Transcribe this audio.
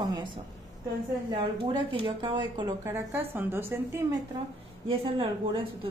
Con eso. Entonces la holgura que yo acabo de colocar acá son 2 centímetros y esa es la holgura en su